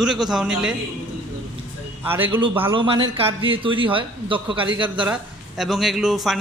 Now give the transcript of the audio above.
দূরে কোথাও নিলে। আর এগুলো ভালো মানের কাঠ দিয়ে তৈরি হয় দক্ষ কারিগর দ্বারা, এবং এগুলো।